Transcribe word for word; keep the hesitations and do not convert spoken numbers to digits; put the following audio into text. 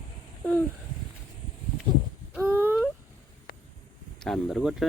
అందరూ కొట్టడం.